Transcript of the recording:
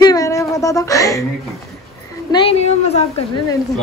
मैंने पता था। नहीं, वो मजाक कर रहे हैं। मैंने।